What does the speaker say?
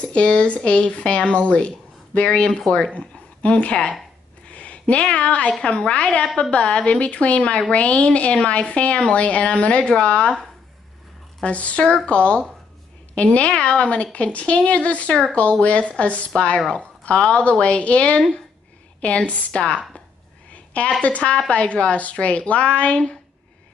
Is a family. Very important. Okay. Now I come right up above in between my rain and my family, and I'm going to draw a circle. And now I'm going to continue the circle with a spiral all the way in and stop. At the top I draw a straight line.